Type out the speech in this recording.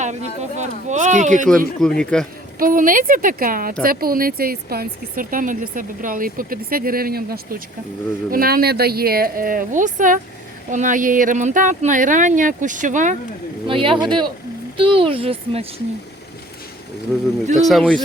Гарні пофарбовані. Скільки клубніка? Полуниця така, це полуниця іспанські сорта ми для себе брали і по 50 гривень одна штучка. Зрозуміло. Вона не дає вуса, вона є і ремонтантна, і рання, кущова. Но ягоди дуже смачні. Зрозумів. Так само і